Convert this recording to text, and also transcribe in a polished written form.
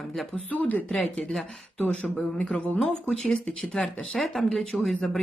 Для посуди, третє для того, щоб мікроволновку чистити, четверте ще там для чогось.